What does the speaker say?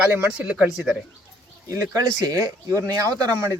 ಖಾಲಿ ಮಾಡಿಸಿ ಇಲ್ಲಿ ಕಳಿಸಿದ್ದಾರೆ. ಇಲ್ಲಿ ಕಳಿಸಿ ಇವ್ರನ್ನ ಯಾವ ಥರ ಮಾಡಿದ್ದಾರೆ.